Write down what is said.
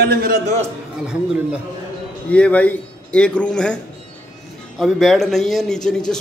मेरा दोस्त अल्हम्दुलिल्लाह। ये भाई एक रूम है, अभी बेड नहीं है, नीचे नीचे।